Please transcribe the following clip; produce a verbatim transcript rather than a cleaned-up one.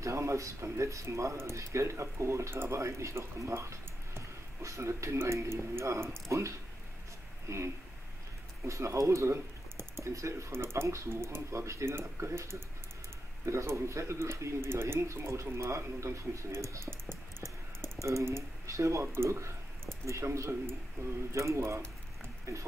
Damals beim letzten Mal, als ich Geld abgeholt habe, eigentlich noch gemacht? Musste eine PIN eingeben, ja. Und? Hm. Muss nach Hause, den Zettel von der Bank suchen, wo habe ich den dann abgeheftet? Mir das auf den Zettel geschrieben, wieder hin zum Automaten und dann funktioniert es. Ähm, ich selber habe Glück, mich haben sie im äh, Januar